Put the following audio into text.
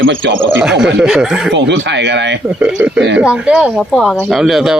มาจอบเอาที่ห้องมันโค้งสุดท้ายก็ได้ เออ หลังเด้อค่ะพ่อก็เห็น เอาแล้วแต่